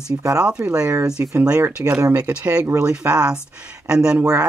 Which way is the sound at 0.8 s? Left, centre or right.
Right.